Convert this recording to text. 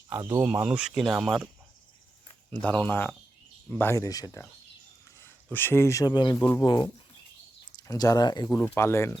আদৌ মানুষ কিনা আমার ধারণা বাইরে সেটা। তো সেই হিসাবে আমি বলবো, যারা এগুলো পালেন।